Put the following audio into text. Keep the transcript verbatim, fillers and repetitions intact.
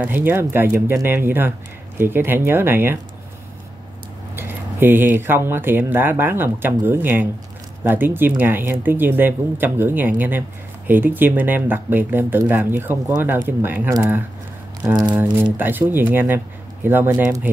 Thẻ nhớ em cài dùm cho anh em vậy thôi. Thì cái thẻ nhớ này á thì, thì không á, thì em đã bán là một trăm rưỡi ngàn là tiếng chim ngày hay tiếng chim đêm cũng một trăm rưỡi ngàn nha anh em. Thì tiếng chim anh em đặc biệt là em tự làm chứ không có đâu trên mạng hay là à, tải xuống gì nha anh em. Thì lo bên em thì.